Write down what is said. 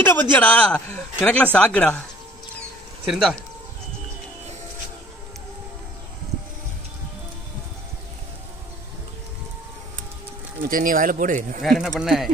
பத்தியாடா, எனக்கெல்லாம் சாக்குடா. சரிந்தா. சரி, நீ வாயில போடு. வேற என்ன பண்ண?